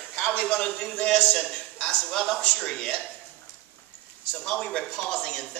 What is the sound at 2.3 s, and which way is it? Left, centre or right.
Speech, centre.